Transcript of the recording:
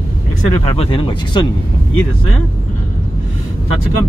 엑셀을 밟아도 되는 거예요. 직선이니까. 이해됐어요? 좌측.